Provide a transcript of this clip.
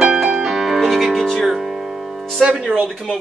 Then you could get your 7-year-old to come over.